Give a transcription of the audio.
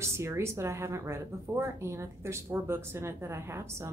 Series, but I haven't read it before, and I think there's 4 books in it that I have, so.